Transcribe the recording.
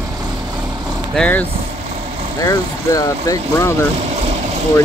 There's the big brother.